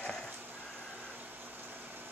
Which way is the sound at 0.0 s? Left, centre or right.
Centre.